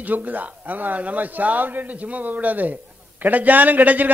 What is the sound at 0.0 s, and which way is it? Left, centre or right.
Speech, right.